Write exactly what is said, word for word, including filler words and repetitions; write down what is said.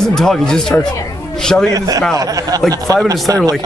Doesn't talk. He just starts shoving it in his mouth. Like five minutes later, we're like.